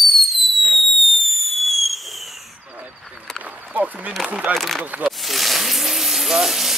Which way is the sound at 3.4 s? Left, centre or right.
Right.